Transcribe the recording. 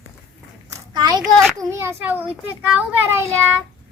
काय ग, तुम्ही अशा इथे का उभ्या राहिल्या?